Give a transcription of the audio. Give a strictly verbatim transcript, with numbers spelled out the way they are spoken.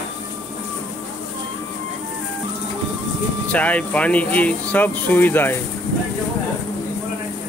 चाय पानी की सब सुविधा है।